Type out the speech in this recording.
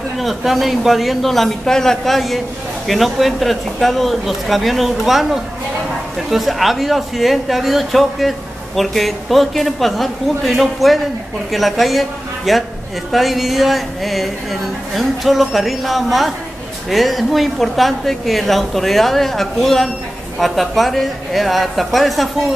Nos están invadiendo la mitad de la calle, que no pueden transitar los camiones urbanos. Entonces ha habido accidentes, ha habido choques, porque todos quieren pasar juntos y no pueden, porque la calle ya está dividida en un solo carril nada más. Es muy importante que las autoridades acudan a tapar esa fuga.